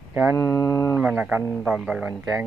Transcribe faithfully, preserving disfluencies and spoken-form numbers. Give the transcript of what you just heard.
dan menekan tombol lonceng.